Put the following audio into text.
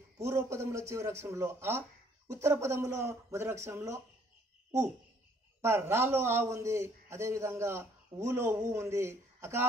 పూర్వపదంలో చివరి అక్షరంలో ఆ, ఉత్తర పదంలో మొదటి అక్షరంలో ఉ. రాలో ఆ ఉంది, అదేవిధంగా ఊలో ఊ ఉంది.